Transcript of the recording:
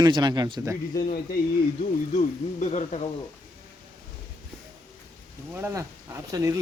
ಚೆನ್ನಾಗಿ ಕಾಣಿಸುತ್ತೆ. ಈ ಡಿಸೈನು ಐತೆ, ಈ ಇದು ಇದು ಹಿಂಗ್ ಬೇಕಾದ್ರೆ ತಗೋಬೋದು. ನೋಡೋಣ, ಆಪ್ಷನ್ ಇರಲಿ.